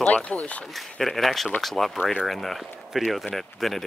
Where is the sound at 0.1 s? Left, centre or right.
Left.